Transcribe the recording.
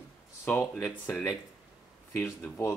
So let's select first the